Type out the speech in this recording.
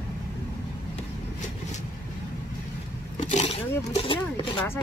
여기 보시면 이렇게 마사.